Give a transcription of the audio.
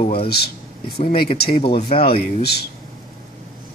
Was if we make a table of values,